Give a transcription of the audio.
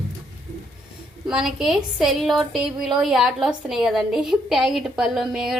మనకి సెల్లో టీవీలో యాడ్లు వస్తున్నాయి కదండి, ప్యాకెట్ పళ్ళు మేగడ.